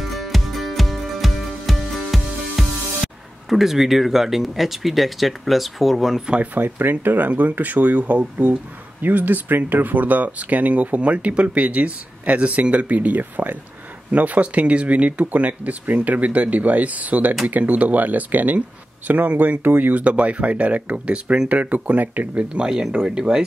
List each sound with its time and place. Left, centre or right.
0.0 s music: centre
6.3 s speech: right; by 23.4 s centre